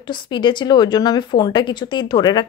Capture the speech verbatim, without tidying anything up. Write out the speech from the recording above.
একটু স্পিডে ছিল, ওই জন্য আমি ফোনটা কিছুতেই ধরে রাখতে।